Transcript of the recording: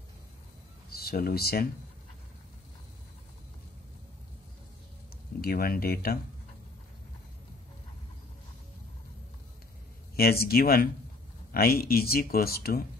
Solution, given data. He has given I is equals to